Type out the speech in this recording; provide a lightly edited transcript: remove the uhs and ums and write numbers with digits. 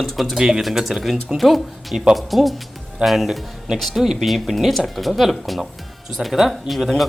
కొంచెం కొంచెంగా ఈ విధంగా చిలకరించుకుంటూ ఈ పప్పు అండ్ నెక్స్ట్ ఈ బియ్యం పిండిని చక్కగా కలుపుకుందాం. చూసారు కదా, ఈ విధంగా.